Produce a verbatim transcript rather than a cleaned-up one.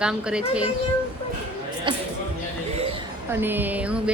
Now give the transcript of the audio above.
કામ કરે છે અને હું.